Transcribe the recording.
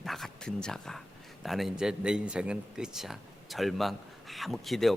나 같은 자가, 나는 이제 내 인생은 끝이야, 절망, 아무 기대.